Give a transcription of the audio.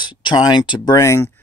Trying to bring